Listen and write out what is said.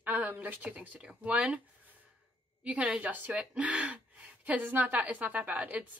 There's two things to do. One, you can adjust to it because it's not that bad. It's